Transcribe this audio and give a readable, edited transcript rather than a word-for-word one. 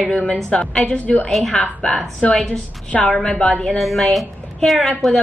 Room and stuff, I just do a half bath. So I just shower my body and then my hair, I put